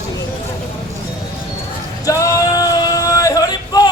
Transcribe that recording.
Joy Hari.